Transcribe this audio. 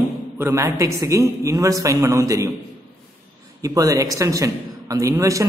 ஒரு மேட்ரிக்ஸுக்கு inverse find பண்ணவும் தெரியும். இப்போ அதோட எக்ஸ்டென்ஷன், அந்த இன்வெர்ஷன்.